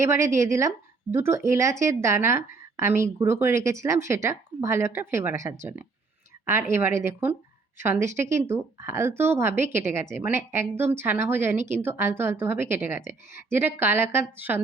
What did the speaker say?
এবারে দিয়ে দিলাম দুটো এলাচের দানা আমি গুঁড়ো করে রেখেছিলাম, সেটা খুব ভালো একটা ফ্লেভার আসার জন্যে। আর এবারে দেখুন সন্দেশটা কিন্তু আলতোভাবে কেটে গেছে, মানে একদম ছানা হয়ে যায়নি, কিন্তু আলতো আলতোভাবে কেটে গেছে, যেটা কালাকাঁদ।